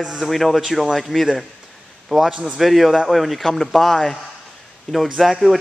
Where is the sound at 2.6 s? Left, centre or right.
Centre.